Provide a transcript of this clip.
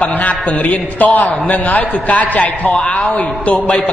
បង្ហាត់បង្រៀនផ្ទាល់នឹងហើយគឺការចែកធម៌ឲ្យទោះបី។